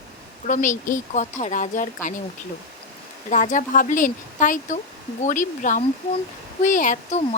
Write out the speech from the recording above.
ক্রমেই এই কথা রাজার কানে উঠল। রাজা ভাবলেন, তাই তো, গরিব ব্রাহ্মণ হয়ে এত।